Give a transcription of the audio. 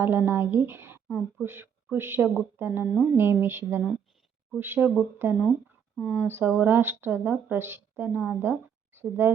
ರಾಜ್ಯಪಾಲನಾಗಿ ಪುಷ್ಯಗುಪ್ತನನ್ನು ನೇಮಿಸಿದನು. ಪುಷ್ಯಗುಪ್ತನು ಸೌರಾಷ್ಟ್ರದ ಪ್ರಸಿದ್ಧನಾದ.